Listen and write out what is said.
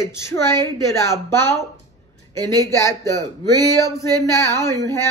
Tray that I bought, and they got the ribs in there. I don't even have.